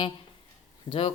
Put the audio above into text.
जो.